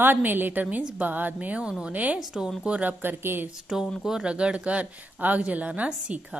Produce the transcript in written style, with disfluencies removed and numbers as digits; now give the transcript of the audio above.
बाद में, letter means बाद में, उन्होंने स्टोन को रब करके, स्टोन को रगड़ कर आग जलाना सीखा।